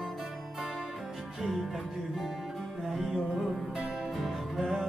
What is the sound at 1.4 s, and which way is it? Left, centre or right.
Music, centre.